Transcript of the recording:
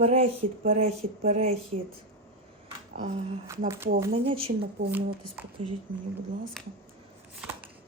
Перехід, перехід, перехід. Наповнення. Чим наповнюватись, покажіть мені, будь ласка.